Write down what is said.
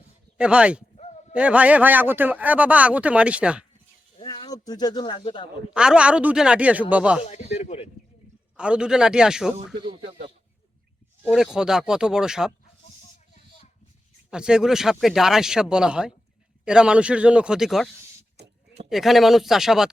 এ ভাই, এ ভাই, এ ভাই, আগতে, এ বাবা, আগতে মারিস না। আরো দুটো নাটি আসুক বাবা, আরো দুটো নাটি আসুক। ওরে খোদা, কত বড় সাপ! আচ্ছা, এগুলো সাপকে ডারাই সাপ বলা হয়। এরা মানুষের জন্য ক্ষতিকর। এখানে মানুষ চাষাবাদ।